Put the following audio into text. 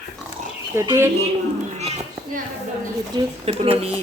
เดี๋ยวดิ เปปเปอโรนี